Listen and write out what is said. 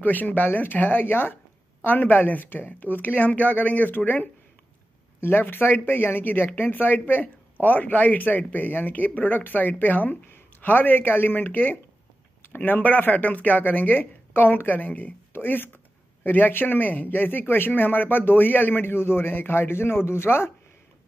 Equation balanced है या unbalanced है। तो उसके लिए हम क्या करेंगे student, left side पे यानी कि रिएक्टेंट साइड पे और राइट साइड पे यानी कि प्रोडक्ट साइड पे हम हर एक एलिमेंट के number of atoms क्या करेंगे, काउंट करेंगे। तो इस रिएक्शन में या इस इक्वेशन में हमारे पास दो ही एलिमेंट यूज़ हो रहे हैं, एक हाइड्रोजन और दूसरा।